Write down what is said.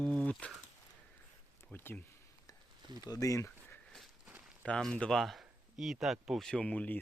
Тут. Потім тут один, там два. І так по всьому лісу.